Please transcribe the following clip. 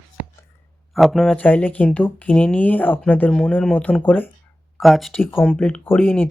আপনারা চাইলে কিন্তু কিনে নিয়ে আপনাদের মনের মতন করে কাজটি কমপ্লিট করিয়ে নিতে।